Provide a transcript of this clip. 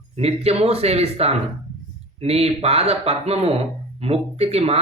నిత్యము సేవిస్తాను. నీ పాద పద్మము ముక్తికి.